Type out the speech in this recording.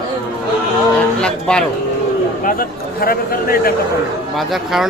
1,12,000। বাজার খারাপের কারণে এই দামটা কম। বাজার খারাপ।